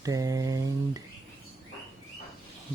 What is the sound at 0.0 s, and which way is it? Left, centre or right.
Mantra, centre.